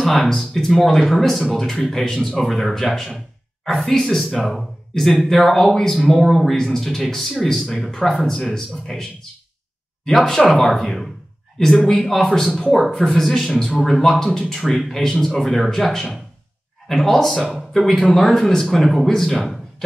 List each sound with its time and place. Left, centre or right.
0.0 s speech: centre
10.1 s speech: centre